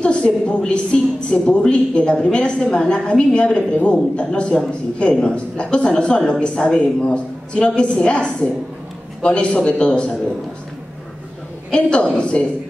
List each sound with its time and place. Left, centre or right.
0.0 s a woman's voice: left
11.7 s a woman's voice: centre